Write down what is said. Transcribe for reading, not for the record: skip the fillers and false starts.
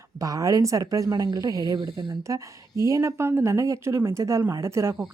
ಭಾಳ ಏನು ಸರ್ಪ್ರೈಸ್ ಮಾಡಂಗಿಲ್ಲ ರೀ, ಹೇಳೇ ಬಿಡ್ತೇನಂತ. ಏನಪ್ಪ ಅಂದ್ರೆ ನನಗೆ ಆ್ಯಕ್ಚುಲಿ ಮೆಂತ್ಯ ದಾಲ್ ಮಾಡತಿರಕ್ಕೆ.